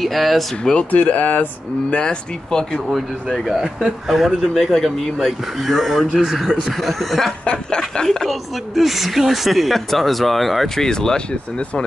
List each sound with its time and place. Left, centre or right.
0.0 s speech: centre
0.9 s speech: left
2.0 s speech: centre
3.3 s speech: centre
3.8 s speech: centre
7.4 s speech: left
8.3 s speech: centre
10.8 s speech: centre